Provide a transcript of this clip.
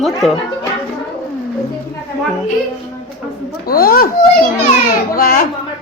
তো। ও বাহ।